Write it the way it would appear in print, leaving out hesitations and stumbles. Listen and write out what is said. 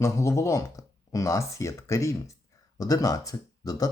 Головоломка. У нас є така рівність. 11 додати.